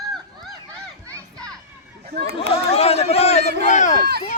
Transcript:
Набирай, набирай, набирай!